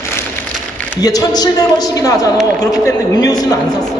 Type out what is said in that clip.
이게 1,700원씩이나 하잖아. 그렇기 때문에 음료수는 안 샀어.